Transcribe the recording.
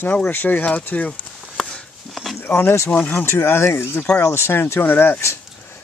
Now we're going to show you how to, on this one, I think they're probably all the same, 200X.